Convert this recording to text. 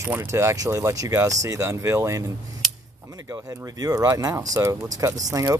Wanted to actually let you guys see the unveiling, and I'm going to go ahead and review it right now. So let's cut this thing open.